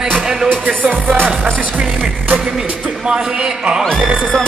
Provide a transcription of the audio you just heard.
Get a look so firm. As she's screaming, begging me, grip my hair. Oh. Ever since I